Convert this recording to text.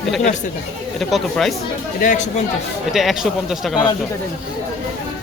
এটা কত প্রাইস? এটা 150। এটা 150 টাকা মাত্র।